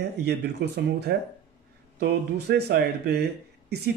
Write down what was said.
ये बिल्कुल स्मूथ है। तो दूसरे साइड पे इसी।